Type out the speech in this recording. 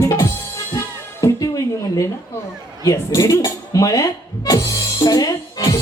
थिटे वहिनी म्हणले ना? हो. Yes, ready. मळ्यात तळ्यात.